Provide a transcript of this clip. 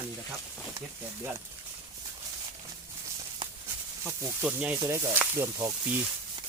นี่นะครับ7-8 เดือน เขาปลูกต้นใหญ่ตัวใดก็เริ่มถอกปี